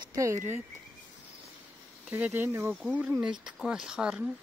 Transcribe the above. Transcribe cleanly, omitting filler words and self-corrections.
Тэ ирээд тэгээд энэ нөгөө гүүр нь нэгдэхгүй болохоор нь.